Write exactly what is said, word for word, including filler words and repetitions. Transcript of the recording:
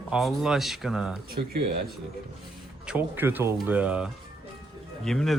Allah aşkına. Çöküyor ya çilek. Çok kötü oldu ya. Yemin ederim.